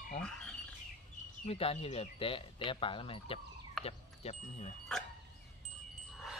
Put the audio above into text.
อ๋อ มีการเฮ็ดแบบแตะ แตะปากแล้วไหม จับ จับ จับ นี่เห็นไหม